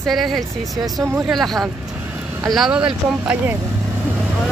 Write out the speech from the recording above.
Hacer ejercicio, eso es muy relajante. Al lado del compañero.